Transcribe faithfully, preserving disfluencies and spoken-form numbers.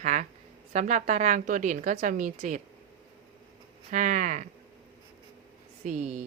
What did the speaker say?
คะสำหรับตารางตัวเด่นก็จะมี เจ็ด ห้า สี่